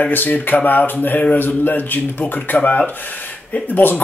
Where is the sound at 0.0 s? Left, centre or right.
Left.